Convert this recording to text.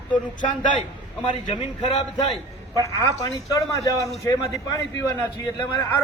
તો નુકસાન થાય, અમારી જમીન ખરાબ થાય, પણ આ પાણી તળમાં જવાનું છે, એમાંથી પાણી પીવાના છીએ, એટલે અમારે.